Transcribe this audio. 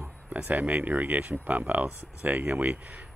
That's our main irrigation pump. I'll say again, we